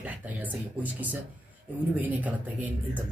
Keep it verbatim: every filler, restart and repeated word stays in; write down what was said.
Dhex taagay asaga qoyskiisa, weliba inay kala tageen inta.